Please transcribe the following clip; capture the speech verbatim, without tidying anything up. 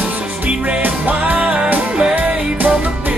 Sweet red wine made from the